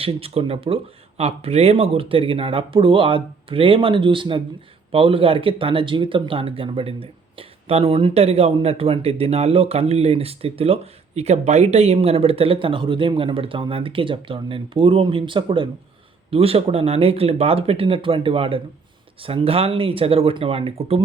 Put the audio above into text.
రక్షించుకున్నప్పుడు ఆ ప్రేమ గుర్తెరిగినాడు. అప్పుడు ఆ ప్రేమను చూసిన పౌలు గారికి తన జీవితం తాను కనబడింది. తాను ఒంటరిగా ఉన్నటువంటి దినాల్లో, కళ్ళు లేని స్థితిలో, ఇక బయట ఏం కనబడతలే, తన హృదయం కనబడుతూ ఉంది. అందుకే చెప్తా ఉన్నాను, నేను పూర్వం హింసకుడను, దూషకుడను, అనేకుల్ని బాధ పెట్టినటువంటి వాడను, సంఘాల్ని చెదరగొట్టిన వాడిని, కుటుంబ.